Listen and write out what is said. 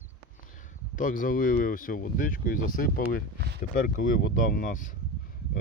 Так, залили ось водичкою, засипали. Тепер, коли вода в нас